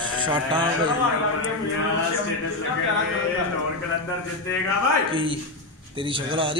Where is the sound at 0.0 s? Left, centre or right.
Centre.